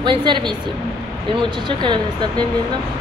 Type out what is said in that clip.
Buen servicio. El muchacho que nos está atendiendo.